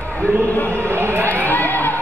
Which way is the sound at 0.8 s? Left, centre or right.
Right.